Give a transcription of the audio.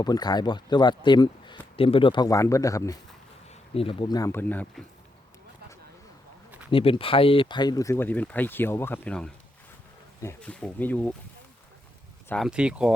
เพิ่นขายบ่แต่ว่าเต็มเต็มไปด้วยผักหวานเบิดนะครับนี่ นี่ระบบน้ำเพิ่นนะครับ นี่เป็นไผ่ไผ่รู้สึกว่าสิเป็นไผ่เขียวบ่ครับพี่น้อง เนี่ยเพิ่นปลูกมีอยู่ สามสี่กอ